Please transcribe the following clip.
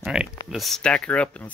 All right, let's stack her up and